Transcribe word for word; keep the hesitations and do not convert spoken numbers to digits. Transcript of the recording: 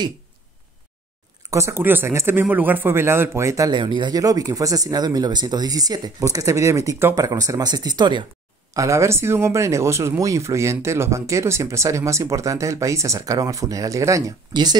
Cosa curiosa, en este mismo lugar fue velado el poeta Leonidas Yerovi, quien fue asesinado en mil novecientos diecisiete. Busca este video en mi TikTok para conocer más esta historia. Al haber sido un hombre de negocios muy influyente, los banqueros y empresarios más importantes del país se acercaron al funeral de Graña. Y ese